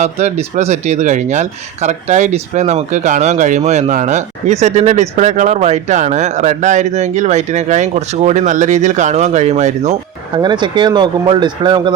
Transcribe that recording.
ഭാഗത്ത് display set ചെയ്ത് കഴിഞ്ഞാൽ കറക്റ്റായി ഡിസ്പ്ലേ നമുക്ക് കാണുവാൻ കഴിയുമോ എന്നാണ്. ഈ സെറ്റിന്റെ display colour white ആണ്. റെഡ് ആയിരുന്നുവെങ്കിൽ വൈറ്റിനേക്കായും കുറച്ചുകൂടി നല്ല രീതിയിൽ കാണുവാൻ കഴിയുമായിരുന്നു. അങ്ങനെ ചെക്ക് ചെയ്ത് നോക്കുമ്പോൾ ഡിസ്പ്ലേ നമുക്ക്